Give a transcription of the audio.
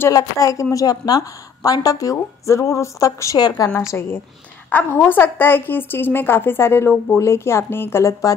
लगता है कि मुझे अपना point of view ज़रूर उस तक शेयर करना चाहिए। अब हो सकता है कि इस चीज़ में काफ़ी सारे लोग बोले कि आपने ये गलत बात।